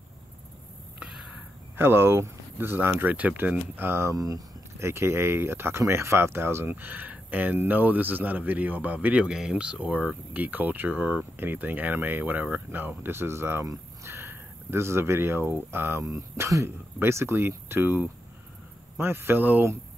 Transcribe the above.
Hello, this is Andre Tipton, aka Otakuman 5000, and no, this is not a video about video games or geek culture or anything, anime, whatever. No, this is a video basically to my fellow